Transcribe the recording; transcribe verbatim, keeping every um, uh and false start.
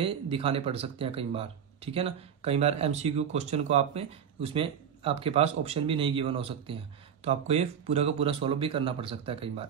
दिखाने पड़ सकते हैं कई बार, ठीक है ना। कई बार एमसीक्यू क्वेश्चन को आप में उसमें आपके पास ऑप्शन भी नहीं गिवन हो सकते हैं, तो आपको ये पूरा का पूरा सॉल्व भी करना पड़ सकता है कई बार।